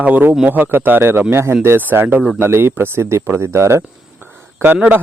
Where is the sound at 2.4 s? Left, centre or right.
Right.